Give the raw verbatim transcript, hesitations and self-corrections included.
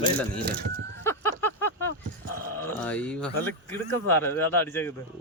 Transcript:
നല്ല നീല. അയ്യോ. നല്ല കിടുക്ക സാധനം ഇതാണ് അടിച്ചേക്കുന്നത്.